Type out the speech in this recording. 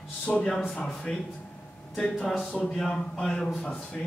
Sodium sulfate, tetrasodium pyrophosphate.